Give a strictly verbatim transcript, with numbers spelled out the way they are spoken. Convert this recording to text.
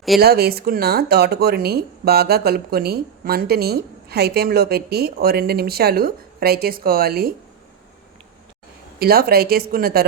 ఇలా వేసుకున్న తోటకూరని బాగా కలుపుకొని మంటని హై ఫ్లేమ్లో పెట్టి ఓ రెండు నిమిషాలు ఫ్రై చేసుకోవాలి. ఇలా ఫ్రై చేసుకున్న తర్వాత.